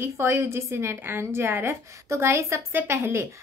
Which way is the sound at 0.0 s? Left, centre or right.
Right.